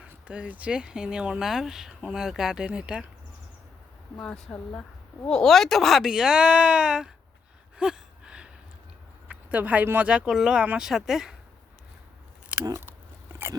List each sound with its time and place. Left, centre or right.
0.3 s speech: centre
4.5 s speech: centre
7.8 s gasp: centre
9.2 s speech: centre
10.1 s speech: centre